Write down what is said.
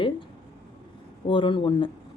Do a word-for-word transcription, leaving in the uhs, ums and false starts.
ஒரு ஒன்று ஒன்று.